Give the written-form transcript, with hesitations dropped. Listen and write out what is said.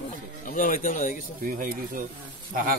আমরা পাইতাম না কিছু। তুমি পাই দিছো।